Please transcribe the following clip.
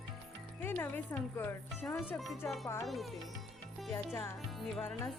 हे नवे संकट सहनशक्तीच्या पार होते. याच्या निवारणासाठी.